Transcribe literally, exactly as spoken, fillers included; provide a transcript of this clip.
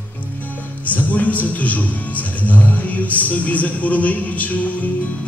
Заболю, затужу, заридаю собі, закурличу.